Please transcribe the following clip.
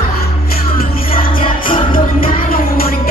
굶주린 사자처럼 너는 날 너무 원해.